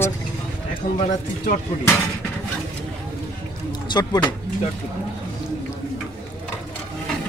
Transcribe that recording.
এখন বানাচ্ছি চটপটি। চটপটি। চটপটি।